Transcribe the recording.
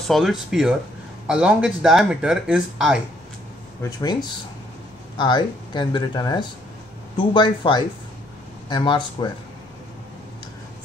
Solid sphere along its diameter is I, which means I can be written as 2 by 5 mr square.